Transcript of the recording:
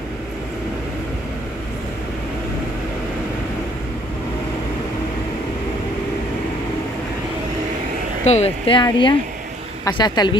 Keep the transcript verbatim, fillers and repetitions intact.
Todo este área, allá está el